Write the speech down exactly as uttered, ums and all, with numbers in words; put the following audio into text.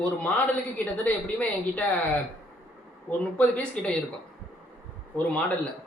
ஒரு மாடலுக்கு கிட்டத்தட்ட எப்படியுமே என்கிட்ட ஒரு முப்பது பீஸ் கிட்ட இருக்கும் ஒரு மாடலில்.